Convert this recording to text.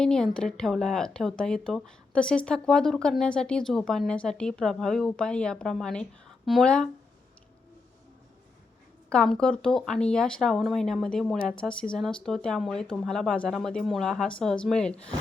नियंत्रित ठेवता येतो. तसेच थकवा दूर करण्यासाठी, झोप आणण्यासाठी प्रभावी उपाय याप्रमाणे मुळा काम करतो आणि या श्रावण महिन्यामध्ये मुळ्याचा सीझन असतो, त्यामुळे तुम्हाला बाजारामध्ये मुळा हा सहज मिळेल.